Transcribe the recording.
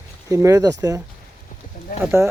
ते मिळत असतं. आता.